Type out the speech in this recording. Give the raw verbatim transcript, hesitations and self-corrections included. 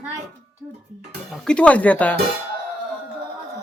नाही, ठेवते. किती वाजले आता? आता दोन वाजले.